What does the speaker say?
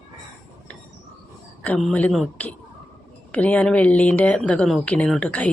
കമ്മൽ നോക്കി. പിന്നെ ഞാൻ വെള്ളീന്റെ ഇതൊക്കെ നോക്കിയിട്ടുണ്ടായിരുന്നു കേട്ടോ. കൈ.